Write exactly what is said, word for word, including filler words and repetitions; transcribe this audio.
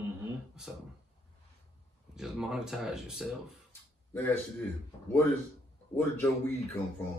Mm-hmm. So just monetize yourself. Let me ask you this. What is where did Joe Weed come from?